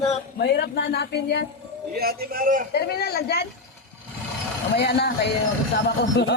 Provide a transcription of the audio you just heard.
Mahirap na hanapin yan. Sige, Ate Mara. Terminal lang dyan. Mamaya na, kayo kasama ko.